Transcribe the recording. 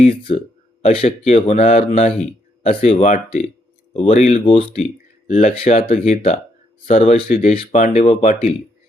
अशक्य होणार नाही असे वाटते. वरील गोष्टी लक्षात घेता सर्वश्री देशपांडे व पाटील.